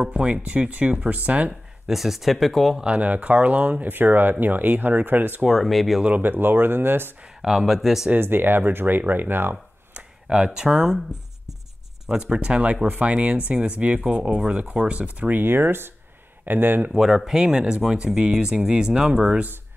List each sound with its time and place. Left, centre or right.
0.0 s speech: right
1.9 s speech: centre
2.8 s speech: right
5.5 s speech: centre
6.2 s speech: right
7.4 s speech: centre
8.1 s speech: right
10.2 s speech: centre
15.4 s speech: right
17.0 s speech: centre